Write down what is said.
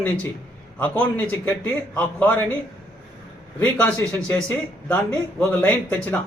Account నుంచి కట్టి ఆ క్వారీని రీకాన్స్టిట్యూషన్ చేసి దాన్ని ఒక లైన్ తెచ్చిన.